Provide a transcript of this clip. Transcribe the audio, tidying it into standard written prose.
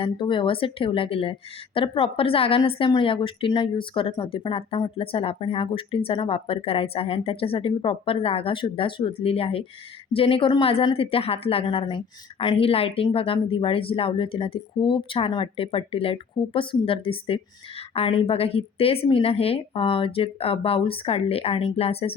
आणि तो व्यवस्थित ठेवला गेला आहे. तर प्रॉपर जागा नसल्यामुळे या गोष्टींना यूज करत नव्हते, पण आता म्हटलं चला आपण ह्या गोष्टींचा ना वापर करायचा आहे आणि त्याच्यासाठी मी प्रॉपर जागासुद्धा शोधलेली आहे, जेणेकरून माझा ना तिथे हात लागणार नाही. आणि ही लायटिंग बघा, मी दिवाळी जी लावली होती ना ती खूप छान वाटते, पट्टी लाईट खूपच सुंदर दिसते. आणि बघा इथेच मी ना हे जे बाउल्स काढले आणि ग्लासेस.